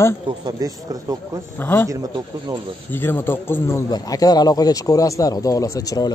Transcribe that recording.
90 549 29 01. 29 01. Akalar, aloqaga chiqaverasizlar, xudo xohlasa chiroyli.